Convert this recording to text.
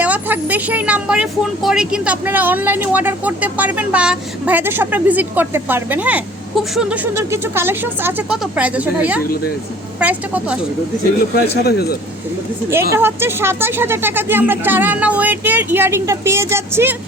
দেওয়া থাকবে, সেই নাম্বারে ফোন করে কিন্তু আপনারা অনলাইনে অর্ডার করতে পারবেন বা ভাইয়াদের শপটা ভিজিট করতে পারবেন। হ্যাঁ, খুব সুন্দর সুন্দর কিছু কালেকশনস আছে। কত প্রাইস আছে ভাইয়া? এগুলো দেখাচ্ছি। প্রাইসটা কত আসে? এগুলো প্রায় 27,000। এটা হচ্ছে 27,000 টাকা দিয়ে আমরা 4 আনা ওয়েটের ইয়ারিংটা পেয়ে যাচ্ছি।